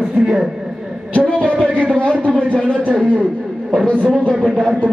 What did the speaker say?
है। चलो बाबा के द्वार तुम्हें जाना चाहिए और रस्मों का भंडार।